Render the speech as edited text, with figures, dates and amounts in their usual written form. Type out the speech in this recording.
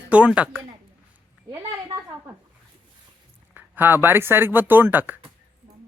तोडून टाक. येणार येणार, सावकाश. हा, बारीक सारीक बघ, तोडून टाक.